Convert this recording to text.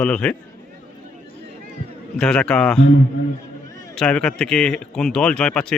দলের হয়ে। দেখা যাক ট্রাইবেকার থেকে কোন দল জয় পাচ্ছে।